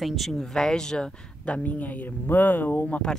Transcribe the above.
Sente inveja da minha irmã, ou uma parte